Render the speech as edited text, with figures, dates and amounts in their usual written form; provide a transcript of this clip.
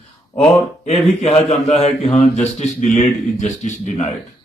اور ایہہ وی کہیا جاندا ہے کہ ہاں، justice delayed is justice denied.